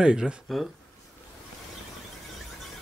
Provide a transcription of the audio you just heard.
Räižas.